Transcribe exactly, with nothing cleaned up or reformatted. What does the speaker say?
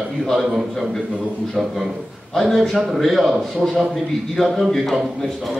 իր հարևանությամբ գտնվող հուշարձանով, այլ նաև շատ ռեալ, շոշափելի, իրական եկամուտներ ստանա։